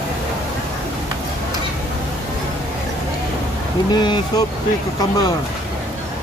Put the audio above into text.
Ini sup sea cucumber.